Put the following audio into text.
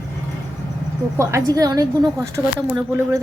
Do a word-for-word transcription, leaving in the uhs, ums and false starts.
তো আজকে অনেকগুলো কষ্ট কথা মনে পড়লে বলে।